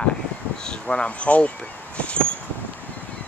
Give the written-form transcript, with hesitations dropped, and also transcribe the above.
This is what I'm hoping.